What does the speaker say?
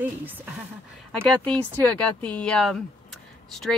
These. I got these too. I got the straight.